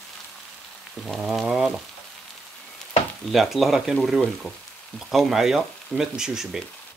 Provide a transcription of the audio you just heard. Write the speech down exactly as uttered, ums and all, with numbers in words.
Voilà، اللي عطا الله راه كنوريوه لكم، بقاو معايا ما تمشيوش بعيد.